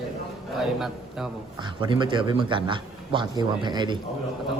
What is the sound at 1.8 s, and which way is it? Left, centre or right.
Speech, centre.